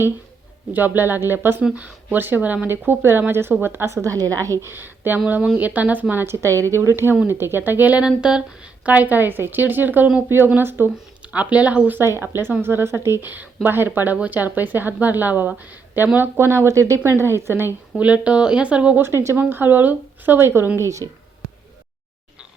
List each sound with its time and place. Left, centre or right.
0.7 s a woman's voice: right
1.6 s a woman's voice: centre
3.9 s a woman's voice: right
4.6 s a woman's voice: right
6.3 s speech: right
8.0 s a woman's voice: centre; by 10.9 s right
11.2 s speech: centre
11.9 s speech: right
13.3 s a woman's voice: right
17.9 s speech: centre
19.0 s a woman's voice: right
20.7 s a woman's voice: right